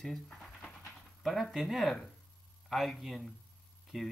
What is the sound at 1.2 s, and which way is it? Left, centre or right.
Speech, centre.